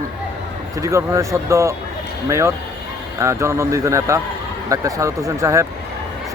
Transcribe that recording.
City কর্পোরেশনের সদ্য mayor, জননন্দিত নেতা ডাক্তার সাদাত হোসেন সাহেব।